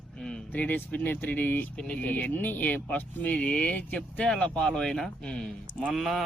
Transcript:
3D spin 3D ఇవన్నీ first మీరు ఏ చెప్తే అలా ఫాలో అయినా. మొన్న.